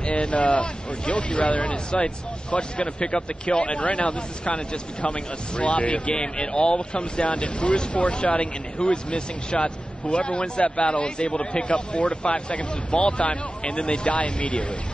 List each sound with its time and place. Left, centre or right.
0.0 s speech: left
1.9 s speech: left
3.6 s speech: left
6.1 s speech: left
8.7 s speech: left
11.6 s speech: left